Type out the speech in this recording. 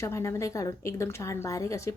भांड्यामध्ये काढून एकदम छान बारीक अशी.